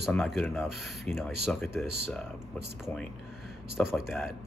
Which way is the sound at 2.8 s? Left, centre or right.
Centre.